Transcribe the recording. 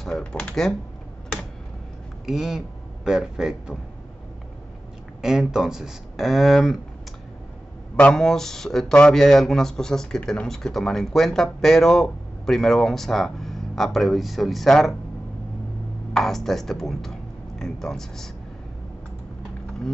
A ver por qué. Y perfecto. Entonces, vamos, todavía hay algunas cosas que tenemos que tomar en cuenta, pero primero vamos a previsualizar hasta este punto. Entonces,